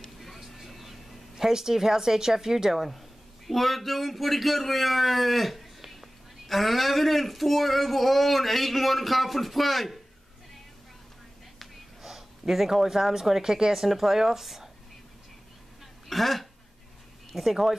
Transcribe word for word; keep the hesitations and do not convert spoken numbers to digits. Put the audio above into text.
Hey, Steve, how's H F U doing? We're doing pretty good. We are eleven and four overall and eight and one in conference play. You think Holy Family's going to kick ass in the playoffs? Huh? You think Holy